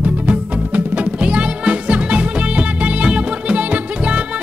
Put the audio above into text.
Yaay maam Cheikh Mbay mu ñal la dal, Yàlla buur bi day nattu jaamam.